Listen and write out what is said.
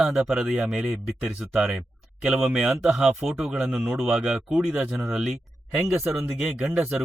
ಪರದೆಯ ಮೇಲೆ ಬಿತ್ತರಿಸುತ್ತಾರೆ. ಕೆಲವೊಮ್ಮೆ ಅಂತಹ ಫೋಟೋಗಳನ್ನು ನೋಡುವಾಗ ಕೂಡಿದ ಜನರಲ್ಲಿ ಹೆಂಗಸರೊಂದಿಗೆ ಗಂಡಸರು.